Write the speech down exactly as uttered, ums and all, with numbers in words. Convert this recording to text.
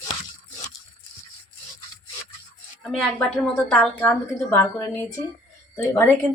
আমি এক বাটির মতো তাল কান্দ কিন্তু বার করে নিয়েছি। তো এবারে কিন্তু।